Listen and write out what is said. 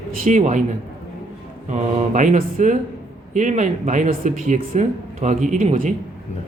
CY는 마이너스 1 마이너스 bx 더하기 1인 거지. 네.